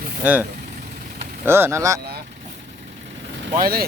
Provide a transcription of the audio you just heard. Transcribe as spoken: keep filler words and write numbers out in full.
เออ เออ นั่นละ ปล่อยเลย